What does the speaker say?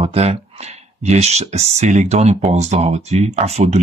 Te yê sê lêkdanî 15 hatî, efû du.